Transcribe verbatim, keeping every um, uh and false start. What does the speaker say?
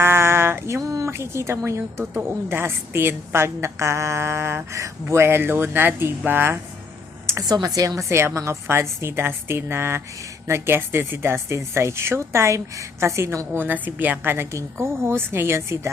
Yung makikita mo yung totoong Dustin pag naka-buwelo na, 'di ba? So, masayang masaya mga fans ni Dustin na nag-guest din si Dustin sa It's Showtime kasi nung una si Bianca naging co-host, ngayon si